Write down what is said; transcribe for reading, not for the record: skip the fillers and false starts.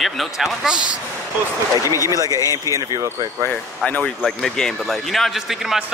You have no talent, bro? Hey, give me like an AMP interview real quick, right here. I know we like mid-game, but like. You know, I'm just thinking to myself.